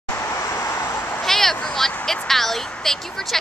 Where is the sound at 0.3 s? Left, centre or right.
Left.